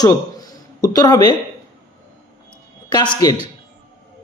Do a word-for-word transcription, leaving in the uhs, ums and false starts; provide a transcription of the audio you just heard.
স্রোত? উত্তর হবে কাস্কেড।